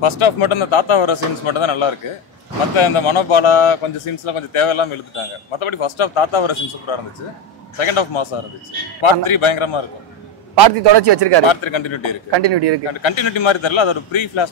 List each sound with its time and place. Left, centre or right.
0.0 s a man's voice: left
7.7 s a man's voice: left
10.8 s speech: right
11.4 s a man's voice: left
12.3 s speech: right
13.0 s a man's voice: left